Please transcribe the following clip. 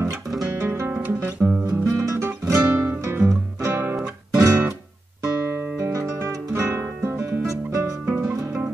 (no speech)